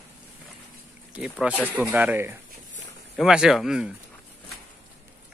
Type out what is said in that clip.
Iki proses bongkare. Yo Mas yo.